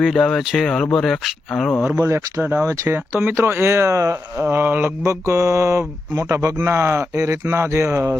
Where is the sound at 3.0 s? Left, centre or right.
Right.